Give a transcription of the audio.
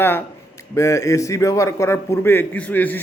AC ব্যবহার করার পূর্বে কিছু এসি।